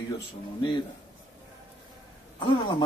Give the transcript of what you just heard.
Io sono nera. Allora la